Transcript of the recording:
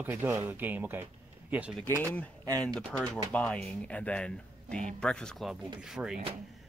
Okay, the game, okay. Yeah, so the game and the Purge we're buying, and then the Breakfast Club will be free.